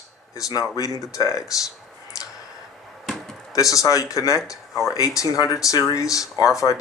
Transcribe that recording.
Is now reading the tags. This is how you connect our 1800 series RFID